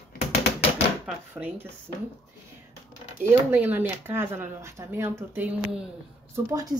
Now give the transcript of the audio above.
Ele pra frente, assim. Eu leio na minha casa, no meu apartamento, eu tenho um suporte.